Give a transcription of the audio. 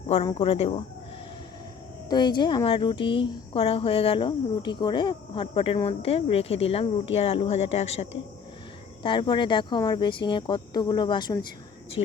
গরম করে দেব। তো এই যে আমার রুটি করা হয়ে গেল। রুটি করে হটপটের মধ্যে রেখে দিলাম রুটি আর আলু ভাজাটা একসাথে। তারপরে দেখো আমার বেসিংয়ে কতগুলো বাসন ছিল।